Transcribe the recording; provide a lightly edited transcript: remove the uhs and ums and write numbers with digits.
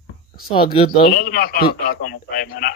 It's all good though. So those are my final thoughts on the fight, man.